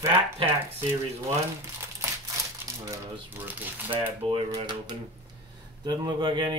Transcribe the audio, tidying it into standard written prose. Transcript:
Fatpack Series 1. Let's rip this bad boy right open. Doesn't look like any